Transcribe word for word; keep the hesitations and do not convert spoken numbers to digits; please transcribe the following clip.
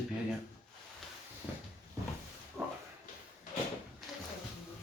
Yeah, yeah.